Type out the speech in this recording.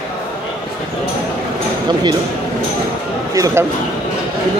كم كيلو؟ كيلو كم؟